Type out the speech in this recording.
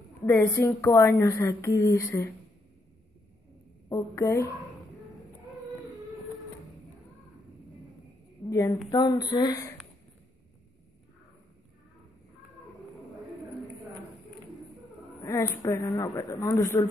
De 5 años aquí dice. Ok. Y entonces, espera, no, pero ¿dónde está el